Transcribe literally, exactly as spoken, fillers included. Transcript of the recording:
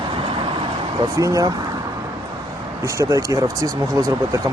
Рафіня і ще деякі гравці змогли зробити.